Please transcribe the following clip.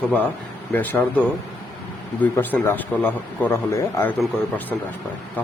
অথবা ব্যাসার্ধ 2% হ্রাস করা হলে আয়তন কয় পার্সেন্ট হ্রাস পায়?